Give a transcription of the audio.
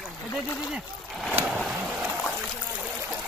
দে দে দে।